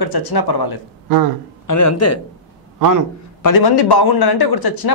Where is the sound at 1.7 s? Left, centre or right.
Left.